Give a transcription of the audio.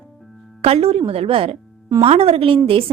கல்லூரி முதல்வர் மாணவர்களின் தேச